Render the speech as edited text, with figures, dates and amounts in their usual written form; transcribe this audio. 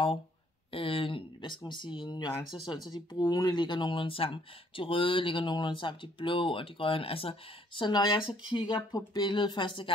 Hvad skal man sige, nuancer, så de brune ligger nogenlunde sammen, de røde ligger nogenlunde sammen, de blå og de grønne. Altså, så når jeg så kigger på billedet første gang,